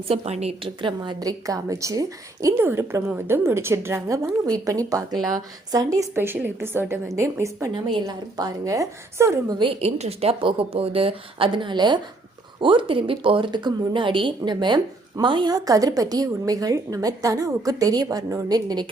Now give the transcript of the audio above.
பண்ணிட்டு இருக்கிற மாதிரி காமிச்சு இந்த ஒரு ப்ரொமோ வந்து முடிச்சிடுறாங்க. வாங்க வெயிட் பண்ணி பார்க்கலாம். சண்டே ஸ்பெஷல் எபிசோடை வந்து மிஸ் பண்ணாமல் எல்லாரும் பாருங்கள். ஸோ ரொம்பவே இன்ட்ரெஸ்டாக போக போகுது. அதனால ஊர் திரும்பி போகிறதுக்கு முன்னாடி நம்ம மாயா கதிர் பற்றிய உண்மைகள் நம்ம தனாவுக்கு தெரிய வரணும்னு நினைக்கிறேன்.